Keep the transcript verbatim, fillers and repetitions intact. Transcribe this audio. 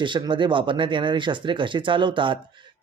स्टेशनमध्ये वापरण्यात येणारी शस्त्रे कशी चालवतात.